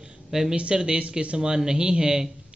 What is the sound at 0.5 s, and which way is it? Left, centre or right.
A man's voice, right.